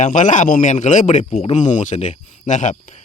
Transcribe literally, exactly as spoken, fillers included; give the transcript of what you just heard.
ยางพาราบ่แม่นก็เลยบ่ได้ปลูกนำหมู่ซั่นเด้นะครับ